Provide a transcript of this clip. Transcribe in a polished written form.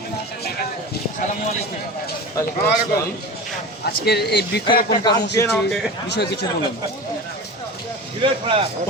আসসালামু আলাইকুম। ওয়ালাইকুম আসসালাম। আজকের এই বৃক্ষরোপণ কর্মসূচির বিষয়ে কিছু বলুন।